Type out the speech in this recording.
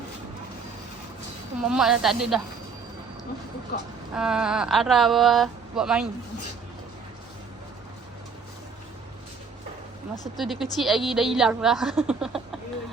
Mamak dah tak ada dah. Buka. Ara buat main. Masa tu dia kecil lagi dah hilang lah.